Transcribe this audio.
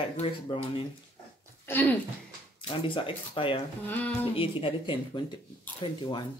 Like Grace Browning. And this will expire the 18th of the 10th, 2021.